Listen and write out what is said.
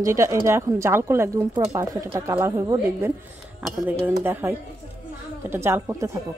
এটা এখন জাল করলে একদম পুরো পারফেক্ট একটা কালার হইব, দেখবেন আপনাদেরকে আমি দেখাই। এটা জাল করতে থাকুক।